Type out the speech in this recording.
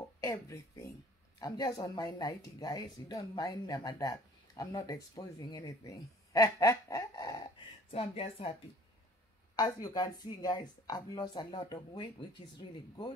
Everything. I'm just on my nightie, guys. You don't mind me, I'm a duck. I'm not exposing anything. So I'm just happy. As you can see, guys, I've lost a lot of weight, which is really good.